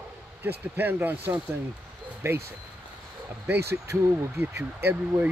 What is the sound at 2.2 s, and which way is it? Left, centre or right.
Speech, right.